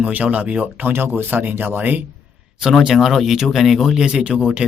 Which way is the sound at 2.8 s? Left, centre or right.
Centre.